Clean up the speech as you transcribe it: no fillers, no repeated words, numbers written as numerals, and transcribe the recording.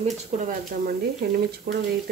మిర్చి కూడా వేద్దామండి. ఎండుమిర్చి కూడా వేగితే.